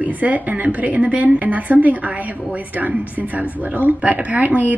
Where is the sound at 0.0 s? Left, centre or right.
Right.